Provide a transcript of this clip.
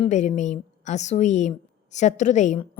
പെരുമയും അസൂയയും ശത്രുതയും.